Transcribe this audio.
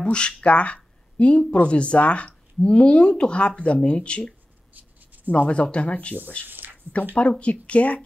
Buscar improvisar muito rapidamente novas alternativas. Então, para o que quer